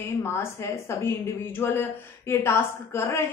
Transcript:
मास है, सभी इंडिविजुअल ये टास्क कर रहे।